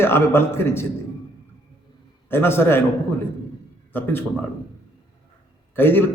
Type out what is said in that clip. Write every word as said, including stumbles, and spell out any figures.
ఆమె బలాత్కరించింది. అయినా సరే ఆయన ఒప్పుకోలేదు, తప్పించుకున్నాడు. ఖైదీలు.